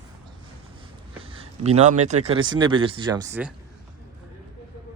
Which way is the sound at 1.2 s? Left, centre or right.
Centre.